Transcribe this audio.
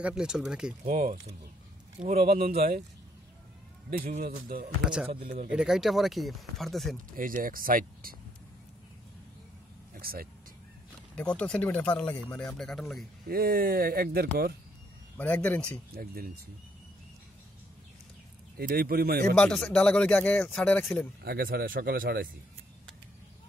কাটলে চলবে নাকি? হ, চলবো। উপরে বান্ধন যায় বেশি। আচ্ছা, এটা কাইটা পরে কি ফাড়তেছেন? এই যে এক সাইড, এক সাইড। এটা কত সেন্টিমিটার ফাড়া লাগে, মানে আপনি কাটান লাগে? এ 1-1.5 কর, মানে 1-1.5 ইঞ্চি। 1-1.5 ইঞ্চি। এটা এই পরিমাণে। এই মালটা ডালাগুলো কি আগে ছাড়াই রাখছিলেন? আগে ছাড়াই, সকালে ছাড়াইছি।